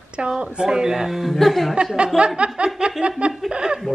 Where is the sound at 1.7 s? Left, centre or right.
Right.